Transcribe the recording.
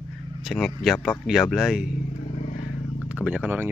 Cengek japlak jablay. Kebanyakan orang.